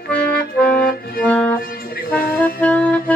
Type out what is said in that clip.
21.